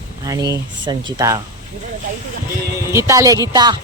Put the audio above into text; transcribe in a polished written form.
आणि संचिता, गीता ले गीता.